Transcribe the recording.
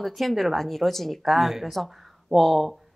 TM대로 많이 이루어지니까 예. 그래서 뭐.